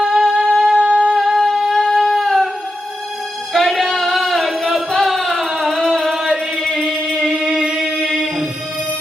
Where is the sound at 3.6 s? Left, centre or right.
Centre.